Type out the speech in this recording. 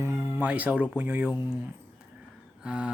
Maisaulo po nyo yung